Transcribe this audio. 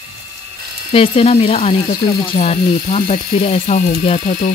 वैसे ना मेरा आने का कोई विचार नहीं था, बट फिर ऐसा हो गया था तो।